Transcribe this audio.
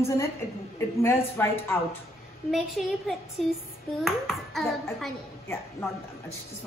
In it, it melts right out. Make sure you put 2 spoons of honey. Yeah, not that much. Just